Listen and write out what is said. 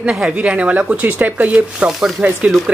इतना हैवी रहने वाला, कुछ इस टाइप का ये प्रॉपर जो है इसकी लुक।